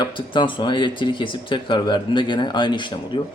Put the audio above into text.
Yaptıktan sonra elektriği kesip tekrar verdiğimde gene aynı işlem oluyor.